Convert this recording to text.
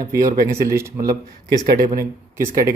पे और vacancy list, मतलब किस कैटेगरी।